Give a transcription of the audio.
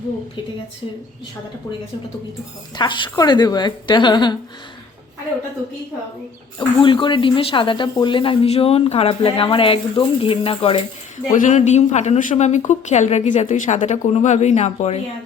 ফেটে গেছে, সাদাটা পড়ে গেছে, ওটা তোকেই তো খাওয়াবো। ঠাস করে দেবো একটা। আরে ওটা তোকেই খাওয়াবো। ভুল করে ডিমের সাদাটা পড়লে না ভীষণ খারাপ লাগে আমার, একদম ঘেন্না করে। ওই জন্য ডিম ফাটানোর সময় আমি খুব খেয়াল রাখি যাতে ওই সাদাটা কোনোভাবেই না পড়ে।